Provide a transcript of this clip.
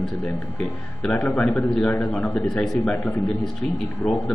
Incident. Okay, the Battle of Panipat is regarded as one of the decisive battle of Indian history. It broke the